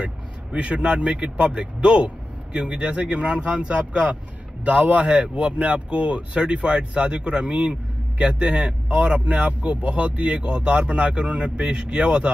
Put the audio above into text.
We should not make it public. दो, क्योंकि जैसे कि इमरान खान साहब का दावा है, वो अपने आप को सर्टिफाइड सादिक और अमीन कहते हैं और अपने आप को बहुत ही एक अवतार बनाकर उन्होंने पेश किया हुआ था।